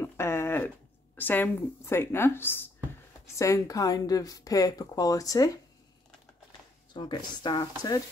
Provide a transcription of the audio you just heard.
Same thickness, same kind of paper quality. So I'll get started.